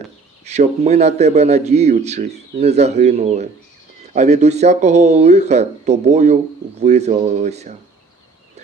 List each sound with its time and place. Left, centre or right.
0.4 s speech: right